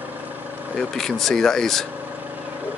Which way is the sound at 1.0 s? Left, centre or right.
Centre.